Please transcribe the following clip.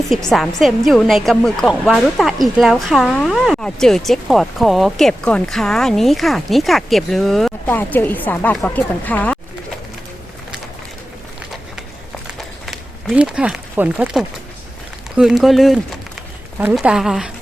13 เซมอยู่ในกำมือของวารุตาอีกแล้วค่ะ เจอแจ็คพอตขอเก็บก่อนค่ะนี่ค่ะ นี่ค่ะ เก็บเลยตาเจออีก3 บาทขอเก็บก่อนค่ะ รีบค่ะ ฝนก็ตก พื้นก็ลื่น วารุตา